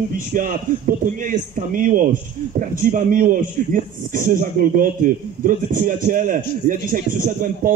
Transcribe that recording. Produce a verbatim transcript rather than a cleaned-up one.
Lubi świat, bo to nie jest ta miłość. Prawdziwa miłość jest z krzyża Golgoty. Drodzy przyjaciele, ja dzisiaj przyszedłem po